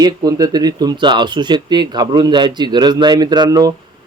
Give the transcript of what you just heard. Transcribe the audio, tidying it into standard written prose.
एक कोणतं तरी तुमचा असू शकते. घाबरून जायची गरज नाही मित्रांनो.